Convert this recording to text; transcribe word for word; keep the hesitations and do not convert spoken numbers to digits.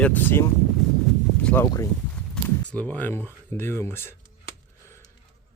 Привіт всім. Слава Україні! Зливаємо і дивимося.